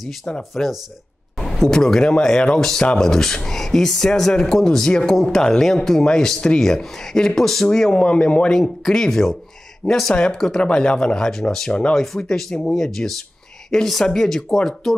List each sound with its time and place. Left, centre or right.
0.4 s speech: centre; by 8.5 s left
8.5 s speech: centre